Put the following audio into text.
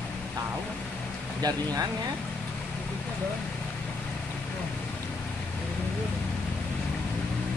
Tahu jaringannya.